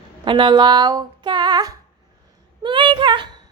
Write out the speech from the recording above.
พนเราค่ะเหนื่อยค่ะ